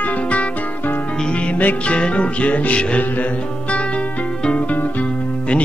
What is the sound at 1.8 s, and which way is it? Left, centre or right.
Music, left.